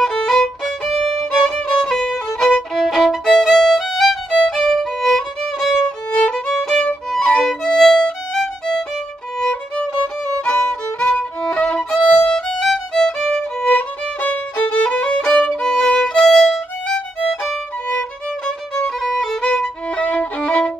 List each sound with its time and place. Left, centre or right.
0.0 s violin: centre
5.9 s music: centre
7.1 s violin: centre
10.4 s violin: centre
12.3 s violin: centre
12.9 s music: centre
13.7 s violin: left; by 16.4 s centre
18.9 s violin: centre
20.0 s violin: left